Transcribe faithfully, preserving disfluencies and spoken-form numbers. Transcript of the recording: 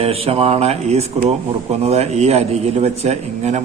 ശേഷമാണ് ഈ സ്ക്രൂ മുറുക്കുന്നത്. ഈ അരികിൽ വെച്ച് ഇങ്ങനെ.